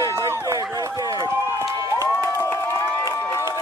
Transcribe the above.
Way to dig, way to dig.